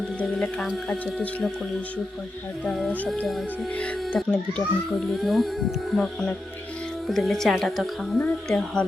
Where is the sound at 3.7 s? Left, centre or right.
Centre.